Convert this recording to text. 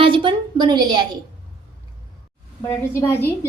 भाजी पण बनवलेली आहे. बटाट्याची भाजी.